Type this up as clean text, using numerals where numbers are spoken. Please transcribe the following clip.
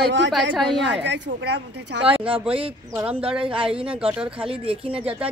પાછા અહીંયા છોકરા ભાઈ પરમ દળે આવીને ગટર ખાલી દેખીને જતા.